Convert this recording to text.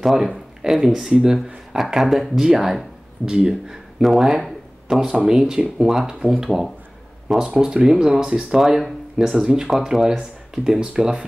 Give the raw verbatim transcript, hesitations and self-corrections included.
História é vencida a cada dia, dia. Não é tão somente um ato pontual. Nós construímos a nossa história nessas vinte e quatro horas que temos pela frente.